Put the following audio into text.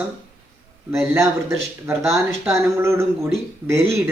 എല്ലാ വ്രതാനുഷ്ഠാനങ്ങളോടും കൂടി ബലിയിടുന്ന.